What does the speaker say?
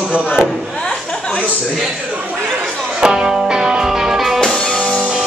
Called, oh, you'll see.